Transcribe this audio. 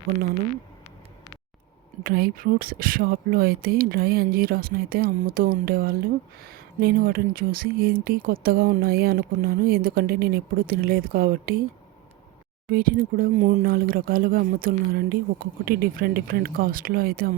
అనుకున్నాను. Dry fruits షాప్లో అయితే డ్రై అంజీరాస్ని అయితే అమ్ముతూ ఉండేవాళ్ళు. నేను వాటిని చూసి ఏంటి కొత్తగా ఉన్నాయి అనుకున్నాను, ఎందుకంటే నేను ఎప్పుడూ తినలేదు కాబట్టి. వీటిని కూడా 3-4 రకాలుగా అమ్ముతున్నారండి. ఒక్కొక్కటి డిఫరెంట్ డిఫరెంట్ కాస్ట్లో అయితే.